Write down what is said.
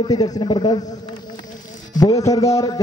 Jersey number 10 Boya Sardar.